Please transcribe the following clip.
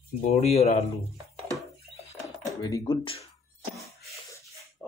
बोड़ी और आलू, वेरी गुड।